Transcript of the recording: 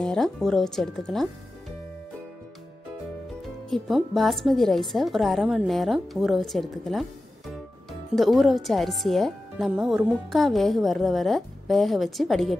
நேரம் ஊற வச்சு எடுத்துக்கலாம். இப்போ பாஸ்மதி ரைஸை ஒரு அரை மணி நேரம் ஊற வச்சு எடுத்துக்கலாம். இந்த ஊற வச்ச அரிசியை நம்ம ஒரு முக்கால் வேக வர்ற வர வேக வச்சு வடிகட்டி.